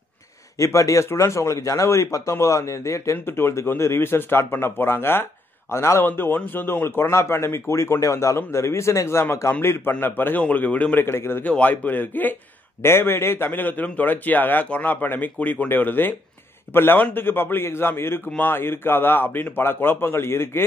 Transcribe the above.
இப்போ dear students, உங்களுக்கு ஜனவரி 19ஆம் தேதி 10th 12th வந்து ரிவிஷன் ஸ்டார்ட் பண்ண போகிறாங்க. அதனால் வந்து ஒன்ஸ் வந்து உங்களுக்கு கொரோனா பேண்டமிக் கூடிக்கொண்டே வந்தாலும் இந்த ரிவிஷன் எக்ஸாமை கம்ப்ளீட் பண்ண பிறகு உங்களுக்கு விடுமுறை கிடைக்கிறதுக்கு வாய்ப்புகள் இருக்குது. Day by day தமிழகத்திலும் தொடர்ச்சியாக கொரோனா பேண்டமிக் கூடிக்கொண்டே வருது. இப்போ 11th public exam இருக்குமா இருக்காதா அப்படின்னு பல குழப்பங்கள் இருக்குது.